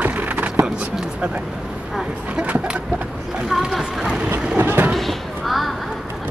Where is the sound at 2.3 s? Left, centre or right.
Right.